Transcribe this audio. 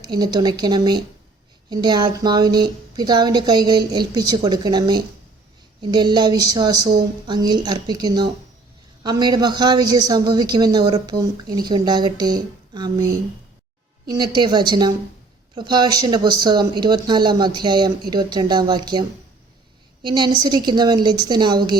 എന്നെ തുണയ്ക്കണമേ. എന്റെ ആത്മാവിനെ പിതാവിന്റെ കൈകളിൽ ഏൽപ്പിച്ചു കൊടുക്കണമേ. എന്റെ എല്ലാ വിശ്വാസവും അങ്ങിൽ അർപ്പിക്കുന്നു. അമ്മയുടെ മഹാവിജയം സംഭവിക്കുമെന്ന ഉറപ്പും എനിക്കുണ്ടാകട്ടെ. ആമേൻ. ഇന്നത്തെ വചനം പ്രഭാഷകന്റെ പുസ്തകം 24-ാം അധ്യായം 22-ാം വാക്യം. എന്നെ അനുസരിക്കുന്നവൻ ലജ്ജിതനാവുകയില്ല.